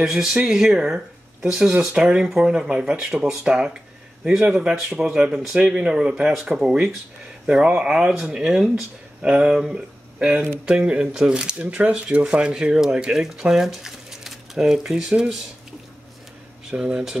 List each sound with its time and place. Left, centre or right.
0.0 s speech: centre
16.7 s speech: centre